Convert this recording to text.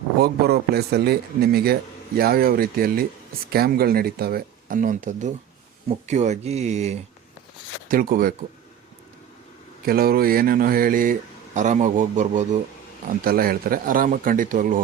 ಹೋಗಿ ಬರೋ ಪ್ಲೇಸಲ್ಲಿ ನಿಮಗೆ ಯಾವ್ಯಾವ ರೀತಿಯಲ್ಲಿ ಸ್ಕ್ಯಾಮ್ಗಳು ನಡೀತವೆ ಅನ್ನುವಂಥದ್ದು ಮುಖ್ಯವಾಗಿ ತಿಳ್ಕೊಬೇಕು. ಕೆಲವರು ಏನೇನೋ ಹೇಳಿ ಆರಾಮಾಗಿ ಹೋಗಿ ಬರ್ಬೋದು ಅಂತೆಲ್ಲ ಹೇಳ್ತಾರೆ. ಆರಾಮಾಗಿ ಖಂಡಿತವಾಗ್ಲೂ.